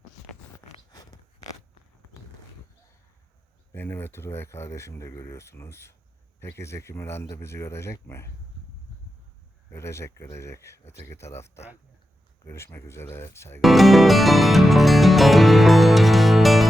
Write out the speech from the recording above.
Beni ve Turgay kardeşim de görüyorsunuz. Peki Zeki Müren de bizi görecek mi? Görecek, görecek. Öteki tarafta. Görüşmek üzere. Saygılar.